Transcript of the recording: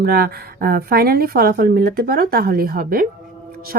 Finally ফলাফল মিলাতে পারো তাহলেই হবে।